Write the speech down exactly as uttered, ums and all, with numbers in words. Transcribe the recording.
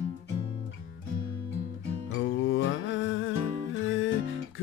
Oh, I.